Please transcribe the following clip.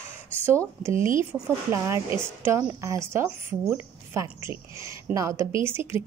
So the leaf of a plant is termed as the food factory. Now the basic